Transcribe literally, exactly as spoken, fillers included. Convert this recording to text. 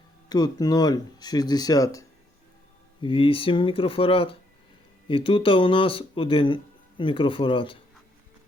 Тут нуль шістдесят вісім мікрофарад. І тут у нас один мікрофарад.